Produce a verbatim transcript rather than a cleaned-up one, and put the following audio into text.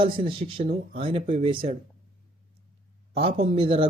శిక్షను ఆయనపై వేశాడు. పాపం మీద.